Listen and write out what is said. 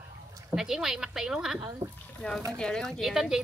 Là chỉ ngoài mặt tiền luôn hả? Ừ. Rồi con chèo đi, con chèo. Chị tên gì?